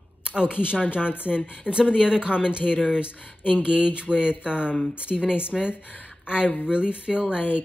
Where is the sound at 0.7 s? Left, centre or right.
Left.